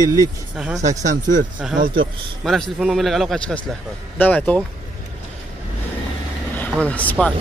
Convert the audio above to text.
50 84 09. Mana shu telefon nomerlarga aloqa chiqasizlar. Давай, to'g'ri. Mana Spark.